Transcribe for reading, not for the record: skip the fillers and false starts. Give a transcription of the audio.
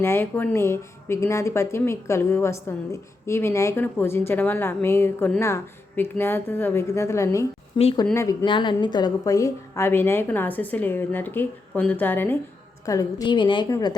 వినాయకుడిని విఘ్నాధిపత్యం మీకు కలుగు వస్తుంది. ఈ వినాయకుని పూజించడం వల్ల మీకున్న విఘ్నాలన్నీ తొలగిపోయి ఆ వినాయకుని ఆశీస్సులు ఎన్నటికీ పొందుతారని కలుగు. ఈ వినాయకుని వ్రతం.